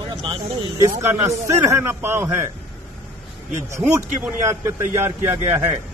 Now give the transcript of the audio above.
इसका ना सिर है ना पांव है, ये झूठ की बुनियाद पर तैयार किया गया है।